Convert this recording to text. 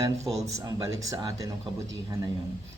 Tenfolds ang balik sa atin ng kabutihan na yon.